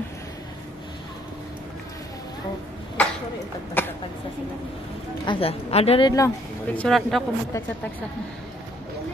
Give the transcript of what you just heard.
Oh, picture yung tagtagsa sila. Asa? Ah, dali lang. Picturean daw ko magtagsa-tagsa.